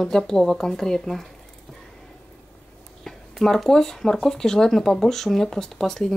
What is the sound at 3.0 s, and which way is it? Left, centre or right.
Speech, centre.